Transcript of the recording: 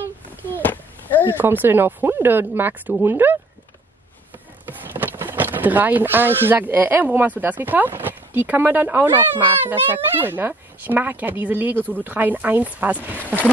Wie kommst du denn auf Hunde? Magst du Hunde? 3 in 1. Sie sagt, warum hast du das gekauft? Die kann man dann auch noch machen. Das ist ja cool, ne? Ich mag ja diese Legos, wo du 3 in 1 hast. Dass du